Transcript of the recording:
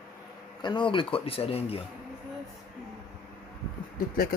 Kind of ugly cut this a dem give yuh. Look like a